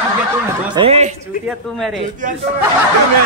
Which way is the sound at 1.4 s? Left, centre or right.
Centre.